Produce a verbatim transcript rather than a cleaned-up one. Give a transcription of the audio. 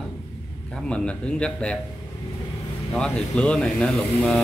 Cám mình là tướng rất đẹp. Đó thì lứa này nó lụng.